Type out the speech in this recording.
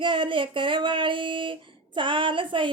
ग लेकरवाळी, चाल.